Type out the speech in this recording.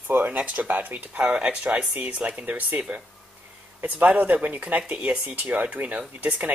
For an extra battery to power extra ICs like in the receiver. It's vital that when you connect the ESC to your Arduino, you disconnect